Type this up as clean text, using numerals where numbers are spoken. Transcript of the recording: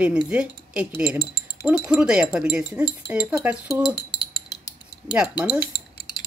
Ekleyelim. Bunu kuru da yapabilirsiniz. Fakat sulu yapmanız